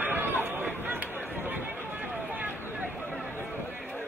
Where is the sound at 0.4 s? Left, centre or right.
Right.